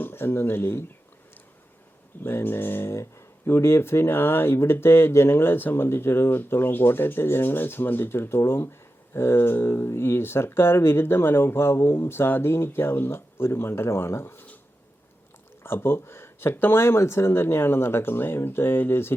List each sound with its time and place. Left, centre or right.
0.0 s speech: left
2.2 s speech: left
15.6 s speech: left